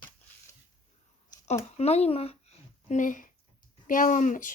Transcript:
O, no i mamy białą mysz.